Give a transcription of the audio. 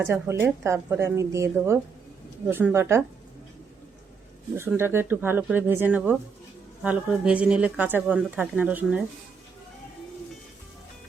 ভাজা হলে তারপরে আমি দিয়ে দেবো রসুন বাটা। রসুনটাকে একটু ভালো করে ভেজে নেব। ভালো করে ভেজে নিলে কাঁচা গন্ধ থাকে না রসুনের।